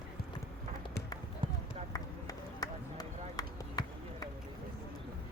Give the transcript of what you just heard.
Так, играли и выигрывали.